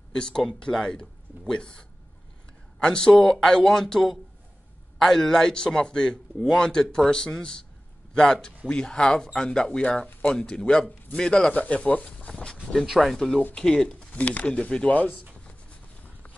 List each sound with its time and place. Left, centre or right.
0.1 s speech: centre
9.7 s speech: left
11.5 s speech: left
12.2 s a sound: left
13.0 s speech: centre
13.9 s speech: left
15.0 s speech: left
15.3 s a sound: left